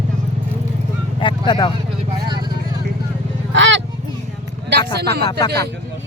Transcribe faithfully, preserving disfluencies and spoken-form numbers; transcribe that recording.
একটা দাও। ডাকছেন পাকা, পাকা।